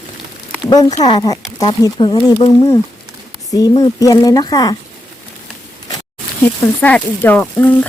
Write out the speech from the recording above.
เบิ่งค่ะถ้าจับเห็ดเผิงอันนี้เบิ่งมือ สีมือเปลี่ยนเลยเนาะค่ะ เห็ดเผิงซาดอีกดอกหนึง